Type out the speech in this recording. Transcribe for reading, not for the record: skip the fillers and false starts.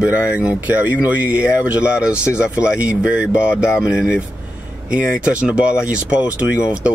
But I ain't gonna cap. Even though he averaged a lot of assists, I feel like he very ball dominant. If he ain't touching the ball like he's supposed to, he gonna throw.